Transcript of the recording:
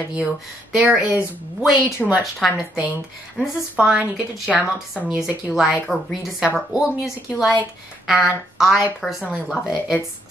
Of you. There is way too much time to think, and this is fun. You get to jam out to some music you like or rediscover old music you like, and I personally love it. It's